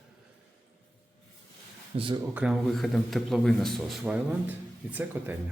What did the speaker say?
З окремим виходом тепловий насос Vaillant, і це котельня.